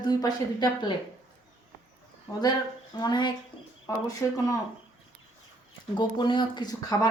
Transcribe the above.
দুই পাশে দুইটা প্লেট। ওদের মনে হয় অবশ্যই কোনো গোপনীয় কিছু খাবার।